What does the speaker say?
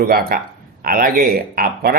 గాక. అలాగే ఆ.